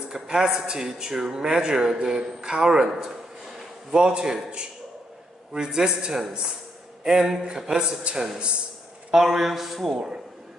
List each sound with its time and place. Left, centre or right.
0.1 s a man's voice: centre